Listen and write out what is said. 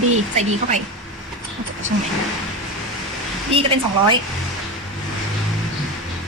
B ใส่ B เข้าไป ใช่ไหม B จะเป็น 200